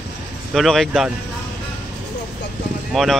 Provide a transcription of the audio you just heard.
Lolo Kegdan. Mao na.